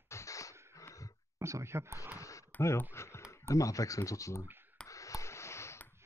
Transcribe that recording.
Achso, ich hab. Naja, immer abwechselnd sozusagen.